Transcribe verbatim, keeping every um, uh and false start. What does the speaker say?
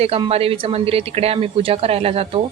एक अंबादेवीचं मंदिर आहे, तिकडे आम्ही पूजा करायला जातो.